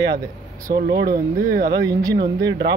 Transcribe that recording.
So load வந்து, அதாவது engine வந்து ட்ராப்.